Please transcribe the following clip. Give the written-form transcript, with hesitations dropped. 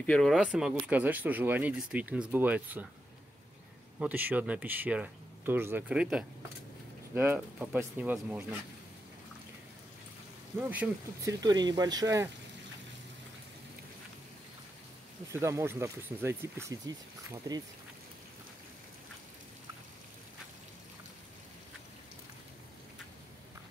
Первый раз и могу сказать, что желания действительно сбываются. Вот еще одна пещера. Тоже закрыта. Сюда попасть невозможно. Ну, в общем, тут территория небольшая. Ну, сюда можно, допустим, зайти, посетить, посмотреть.